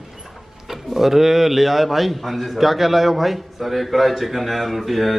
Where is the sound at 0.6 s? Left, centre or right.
Centre.